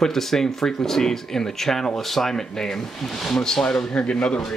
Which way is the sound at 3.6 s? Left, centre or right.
Left.